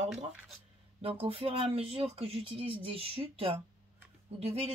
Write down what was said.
Ordre. Donc au fur et à mesure que j'utilise des chutes, vous devez